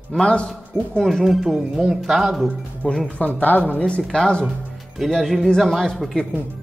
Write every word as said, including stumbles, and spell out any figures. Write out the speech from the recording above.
Mas o conjunto montado, o conjunto fantasma, nesse caso, ele agiliza mais, porque com